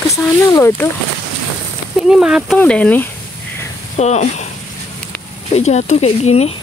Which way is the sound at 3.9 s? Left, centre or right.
Left.